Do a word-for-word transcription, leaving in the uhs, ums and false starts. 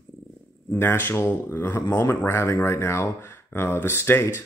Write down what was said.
national moment we're having right now, uh, the state.